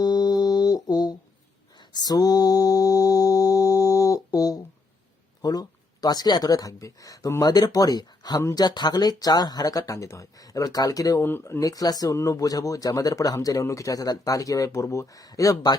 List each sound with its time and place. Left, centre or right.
0.0 s music: left
1.9 s mantra: left
5.4 s speech: left
7.4 s speech: left
8.5 s speech: left
11.2 s speech: left
11.6 s speech: left
12.1 s speech: left